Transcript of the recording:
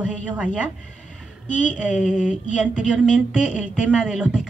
Ellos allá. Y anteriormente el tema de los pescadores.